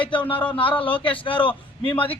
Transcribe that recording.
అయితే ఉన్నారో నారా లోకేష్ గారు, మేము.